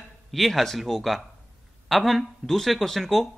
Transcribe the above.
ये हासिल होगा। अब हम दूसरे क्वेश्चन को